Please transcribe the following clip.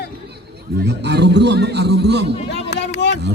นี่ครับอารมณ์ร่วมครับอารมณ์ร่วม